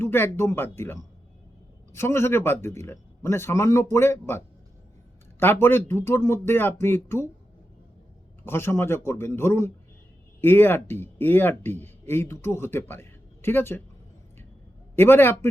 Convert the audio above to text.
দুটো একদম বাদ দিলাম, সঙ্গে সঙ্গে বাদ দিয়ে দিলেন, মানে সামান্য পড়ে বাদ। তারপরে দুটোর মধ্যে আপনি একটু ঘষা মাজা করবেন, ধরুন এ আর ডি, এ আর ডি, এই দুটো হতে পারে, ঠিক আছে। এবারে আপনি